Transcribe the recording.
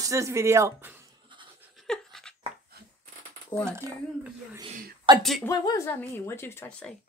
This video. What? Wait, what does that mean? What did you try to say?